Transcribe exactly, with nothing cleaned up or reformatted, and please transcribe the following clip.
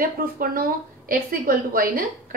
Proof பண்ணும்? X equal to ஒய்னு.